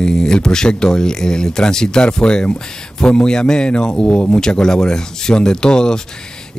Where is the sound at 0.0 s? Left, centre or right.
Centre.